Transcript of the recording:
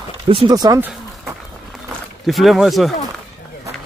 Das ist interessant. Die Fledermäuse.